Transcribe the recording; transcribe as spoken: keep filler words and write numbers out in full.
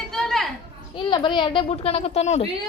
ಇಲ್ಲ, ಬರೀ ಎರಡೇ ಬೂಟ್ ಕಾಣಕತ್ತ ನೋಡು.